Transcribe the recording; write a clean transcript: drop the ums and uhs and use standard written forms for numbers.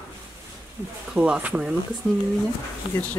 Классные. Ну-ка, сними меня. Держи.